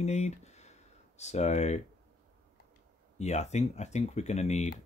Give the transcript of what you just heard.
Need. So yeah, I think we're going to need